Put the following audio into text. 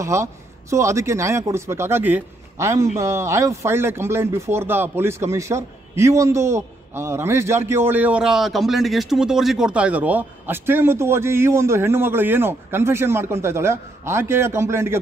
So ಅದಕ್ಕೆ ನ್ಯಾಯ ಕೊಡಿಸ್ಬೇಕು. ಹಾಗಾಗಿ I have filed a complaint before the police commissioner. ಈ ಒಂದು ರಮೇಶ್ ಜಾರಕಿಹೊಳಿ ಅವರ ಕಂಪ್ಲೇಂಟ್ಗೆ ಎಷ್ಟು ಮುತುವರ್ಜಿ ಕೊಡ್ತಾ ಇದ್ದಾರೋ ಅಷ್ಟೇ ಮುತುವರ್ಜಿ ಈ ಒಂದು ಹೆಣ್ಣು ಮಗಳು ಏನು ಕನ್ಫೆಷನ್ ಮಾಡ್ಕೊತಾ ಇದ್ದಾಳೆ ಆಕೆಯ ಕಂಪ್ಲೇಂಟ್ಗೆ.